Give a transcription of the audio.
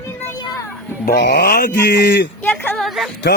Badi. Yakaladım.